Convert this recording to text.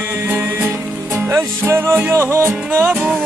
عشق رویاهام نبود.